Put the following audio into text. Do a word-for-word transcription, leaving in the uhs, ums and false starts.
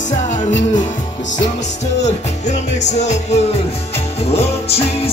Misunderstood in a mixed up world. Oak trees.